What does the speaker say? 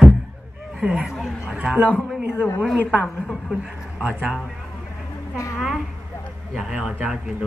อ๋อเจ้า เราไม่มีสูงไม่มีต่ำแล้วคุณ อ๋อเจ้า จ๋า อยากให้อ๋อเจ้ายืนตรง